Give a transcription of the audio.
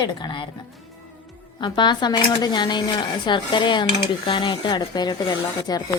എടുക്കണമായിരുന്നു. അപ്പോൾ ആ സമയം കൊണ്ട് ഞാനതിന് ശർക്കര ഒന്ന് ഉരുക്കാനായിട്ട് അടുപ്പയിലോട്ട് വെള്ളമൊക്കെ ചേർത്ത്.